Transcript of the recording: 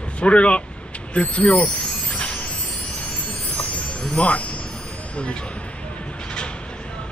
それが絶妙。うまい。